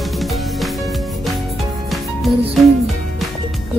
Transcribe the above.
Dari sini.